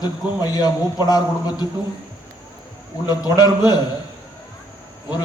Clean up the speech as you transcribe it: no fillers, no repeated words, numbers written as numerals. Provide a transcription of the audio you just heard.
ஐயா மூப்பனார் குடும்பத்துக்கும் உள்ள தொடர்பு ஒரு.